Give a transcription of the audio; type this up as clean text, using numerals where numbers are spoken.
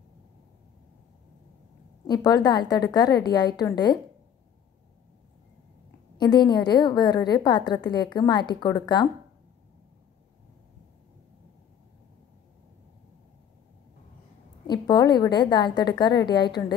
ഇപ്പോൾ ദാൽ തടുക്ക റെഡിയായിട്ടുണ്ട്. ഇതിനിയൊരു വേറൊരു പാത്രത്തിലേക്ക് മാറ്റിക്കൊടുക്കാം. ഇപ്പോൾ ഇവിടെ ദാൽ തടുക്ക റെഡിയായിട്ടുണ്ട്.